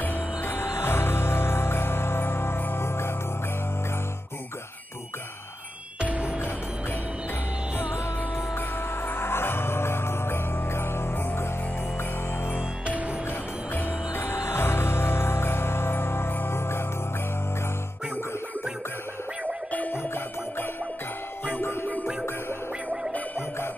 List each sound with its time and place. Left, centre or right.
0.0 s music: left
5.9 s music: right
8.5 s music: left
13.7 s music: left
19.9 s music: left